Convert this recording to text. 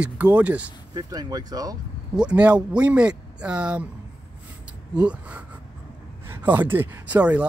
He's gorgeous. 15 weeks old. Now, we met... Oh dear, sorry,